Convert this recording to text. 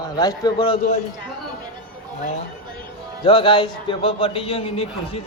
Last paper હતું આજે. હા, જો ગાઈસ, પેપર પતી ગયું, એની ખુશી.